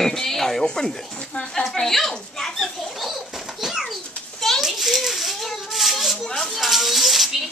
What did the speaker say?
I opened it. That's for you. That's a Haley. Haley. Thank you, Grandma. You're welcome.